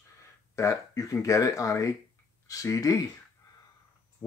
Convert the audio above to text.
that you can get it on a CD.